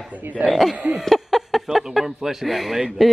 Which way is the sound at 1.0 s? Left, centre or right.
Centre.